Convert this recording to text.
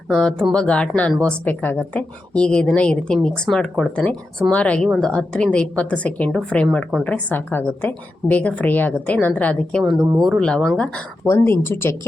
ತುಂಬ ಘಾಟನ್ನ ಅನುಭವಿಸ್ಬೇಕಾಗತ್ತೆ. ಈಗ ಇದನ್ನು ಈ ರೀತಿ ಮಿಕ್ಸ್ ಮಾಡ್ಕೊಳ್ತಾನೆ. ಸುಮಾರಾಗಿ ಒಂದು 10ರಿಂದ 20 ಸೆಕೆಂಡು ಫ್ರೈ ಮಾಡಿಕೊಂಡ್ರೆ ಸಾಕಾಗುತ್ತೆ, ಬೇಗ ಫ್ರೈ ಆಗುತ್ತೆ. ನಂತರ ಅದಕ್ಕೆ ಒಂದು 3 ಲವಂಗ, 1 ಇಂಚು ಚಕ್ಕೆ.